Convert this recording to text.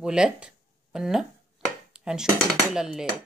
بولات قلنا هنشوف البولة اللي.